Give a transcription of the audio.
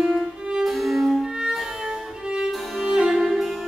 (no speech)